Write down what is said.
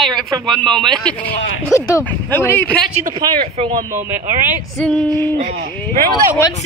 Pirate for one moment. What the I'm gonna be Patchy the Pirate for one moment, alright? Remember that one